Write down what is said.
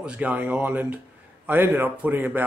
Was going on, and I ended up putting about